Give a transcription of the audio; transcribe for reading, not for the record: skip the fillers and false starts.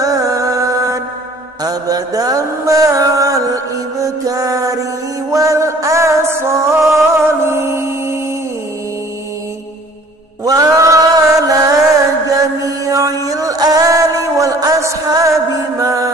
أبدا مع الإبكار والآصال وعلى جميع الآل والأصحاب.